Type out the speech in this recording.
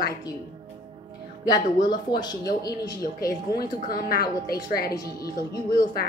Like you. You got the Wheel of Fortune, your energy, okay? It's going to come out with a strategy, Ego. You will find.